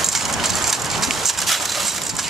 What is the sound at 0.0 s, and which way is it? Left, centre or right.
Crushing, centre.